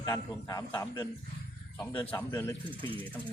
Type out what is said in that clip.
การทวงถาม3 เดือน 2 เดือน 3 เดือนหรือครึ่งปีต้อง